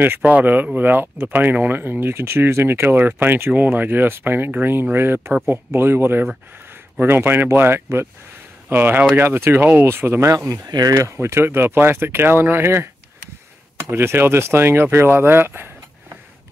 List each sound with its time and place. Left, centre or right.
0.0 s speech: right
10.3 s speech: right
10.7 s speech: right
11.0 s speech: right